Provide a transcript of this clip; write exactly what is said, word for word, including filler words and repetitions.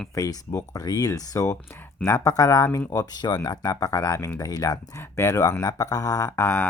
Facebook Reels. So, napakaraming option at napakaraming dahilan. Pero ang napaka ah,